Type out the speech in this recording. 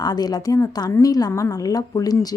அது எல்லாத்தையும் அந்த தண்ணி இல்லாமல் நல்லா புழிஞ்சு.